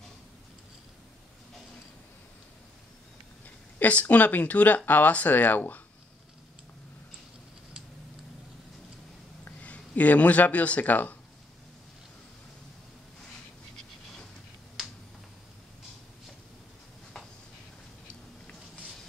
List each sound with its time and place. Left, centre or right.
3.8 s speech: left
9.6 s speech: left
14.8 s finger snapping: centre